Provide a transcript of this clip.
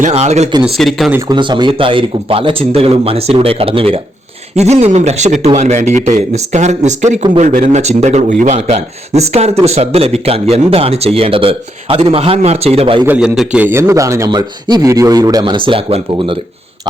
ചില ആളുകൾക്ക് നിസ്കരിക്കാൻ നിൽക്കുന്ന സമയത്തായിരിക്കും പല ചിന്തകളും മനസ്സിലൂടെ കടന്നു വരിക. ഇതിൽ നിന്നും രക്ഷ കിട്ടുവാൻ വേണ്ടിയിട്ട് നിസ്കരിക്കുമ്പോൾ വരുന്ന ചിന്തകൾ ഒഴിവാക്കാൻ, നിസ്കാരത്തിൽ ശ്രദ്ധ ലഭിക്കാൻ എന്താണ് ചെയ്യേണ്ടത്, അതിന് മഹാന്മാർ ചെയ്ത വഴികൾ എന്തൊക്കെ എന്നതാണ് നമ്മൾ ഈ വീഡിയോയിലൂടെ മനസ്സിലാക്കുവാൻ പോകുന്നത്.